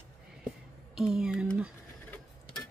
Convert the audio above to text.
And